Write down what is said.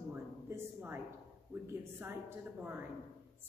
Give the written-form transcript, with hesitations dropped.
One, this light would give sight to the blind.